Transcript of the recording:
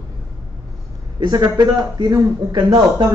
Esa carpeta tiene un candado, está